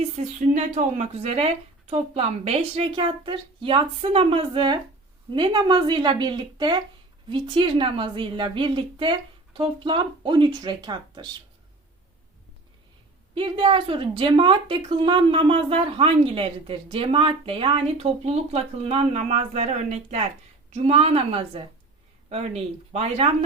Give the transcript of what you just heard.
Sünnet olmak üzere toplam 5 rekattır. Yatsı namazı ne namazıyla birlikte? Vitir namazıyla birlikte toplam 13 rekattır. Bir diğer soru, cemaatle kılınan namazlar hangileridir? Cemaatle yani toplulukla kılınan namazlara örnekler. Cuma namazı örneğin, bayram